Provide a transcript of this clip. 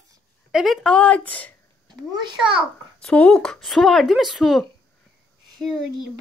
Evet, ağaç. Bu soğuk. Soğuk. Su var değil mi? Su. Su.